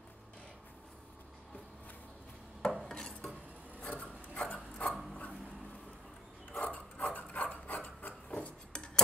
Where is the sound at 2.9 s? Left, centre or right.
Centre.